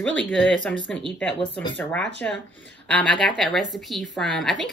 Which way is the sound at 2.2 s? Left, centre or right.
Centre.